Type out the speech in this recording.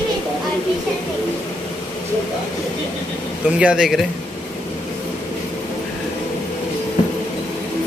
तुम क्या देख रहे?